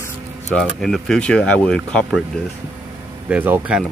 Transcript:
So in the future, I will incorporate this. There's all kind of